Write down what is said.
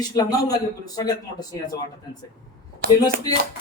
लिस्टला नाव लागेपर्यंत सगळ्यात मोठा सिंहाचा वाटा त्यांचा आहे. ते नसते.